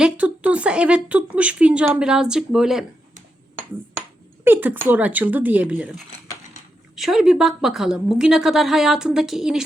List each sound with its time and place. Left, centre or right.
0.0 s a woman's voice: centre
4.4 s a woman's voice: centre